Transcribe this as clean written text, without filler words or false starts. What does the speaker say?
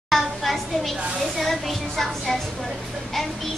Help us to make this celebration successful and please.